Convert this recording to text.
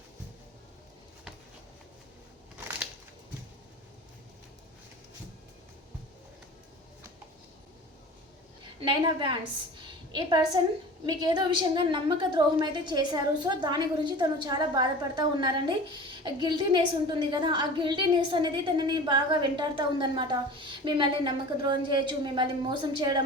Nine of wands. ఈ person మీకు ఏదో విషయంగా నమ్మక ద్రోహం అయితే చేశారు. సో దాని గురించి తను చాలా బాధపడుతూ ఉన్నారండి. గిల్టీనెస్ ఉంటుంది కదా, ఆ గిల్టీనెస్ అనేది తనని బాగా వెంటాడుతూ ఉందన్నమాట. మిమ్మల్ని నమ్మక ద్రోహం చేయొచ్చు, మిమ్మల్ని మోసం చేయడం.